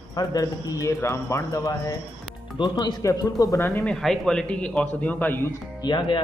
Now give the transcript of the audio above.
हर दर्द की ये रामबाण दवा है। दोस्तों, इस कैप्सूल को बनाने में हाई क्वालिटी की औषधियों का यूज किया गया।